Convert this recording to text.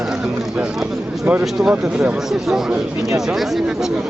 Ну, арештувати треба.